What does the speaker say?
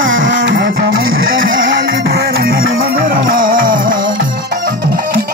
మందిరమా, ఇది రంగని మందిరమా.